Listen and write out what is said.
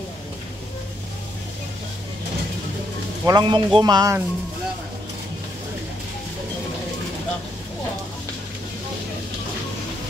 Walang munggo man.